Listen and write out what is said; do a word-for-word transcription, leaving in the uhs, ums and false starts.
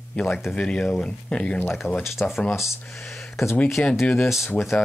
You like the video, and you know, you're gonna like a bunch of stuff from us, 'cause we can't do this without.